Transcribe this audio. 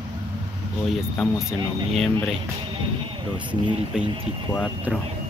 Hoy estamos en noviembre 2024.